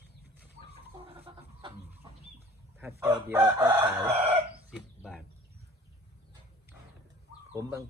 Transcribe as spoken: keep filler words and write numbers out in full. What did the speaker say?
ถ้าแก้วเดียวก็ขายสิบบาท ผมบาง